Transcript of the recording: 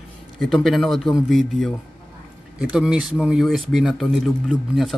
Itong pinanood kong video, ito mismong USB na to nilublob niya sa